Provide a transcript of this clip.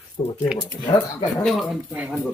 तो बच्चे घर।